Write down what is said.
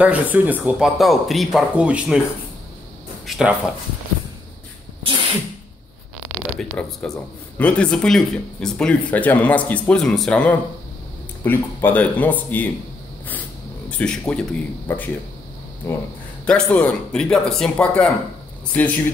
Также сегодня схлопотал 3 парковочных штрафа. Вот опять правду сказал. Но это из-за пылюки. Из-за пылюки. Хотя мы маски используем, но все равно пылюка попадает в нос и все щекотит и вообще. Вот. Так что, ребята, всем пока. Следующий